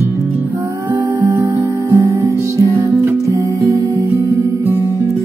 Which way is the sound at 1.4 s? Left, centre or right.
Right.